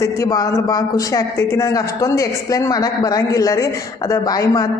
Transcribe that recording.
ಭಾಳ ಅಂದ್ರೆ ಭಾಳ ಖುಷಿ ಆಗ್ತೈತಿ. ನನಗೆ ಅಷ್ಟೊಂದು ಎಕ್ಸ್ಪ್ಲೇನ್ ಮಾಡಕ್ಕೆ ಬರಂಗಿಲ್ಲ ರೀ, ಅದು ಬಾಯಿ ಮಾತು.